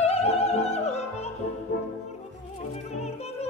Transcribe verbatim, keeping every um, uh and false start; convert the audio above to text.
(no speech)